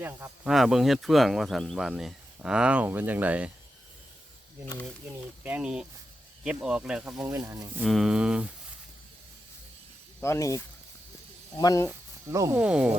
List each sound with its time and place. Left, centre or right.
0.0 s speech: centre
4.6 s speech: centre
5.0 s speech: centre
7.9 s speech: centre
10.2 s speech: centre
11.9 s speech: centre